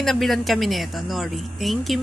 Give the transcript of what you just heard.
Nabilan kami nito, Nori. Thank you.